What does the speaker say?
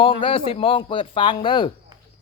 งเด้อ 10 โมงเปิดฟังเด้อ